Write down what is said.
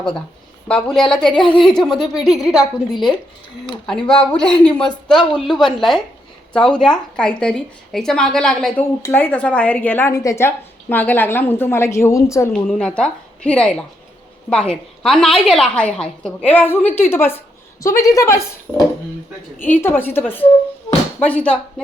बघा, बाबुल्याला त्यांनी आता ह्याच्यामध्ये पेडिग्री टाकून दिले आणि बाबुल्यानी मस्त उल्लू बनलाय. जाऊ द्या काहीतरी. ह्याच्या मागं लागलाय तो, उठलाय तसा बाहेर गेला आणि त्याच्या मागं लागला, म्हणतो मला घेऊन चल म्हणून आता फिरायला बाहेर. हा नाही गेला, हाय हाय तो बघ. ए बा सुमित, तू इथं बस. सुमित, इथं बस, इथं बस, इथं बस, बस इथं.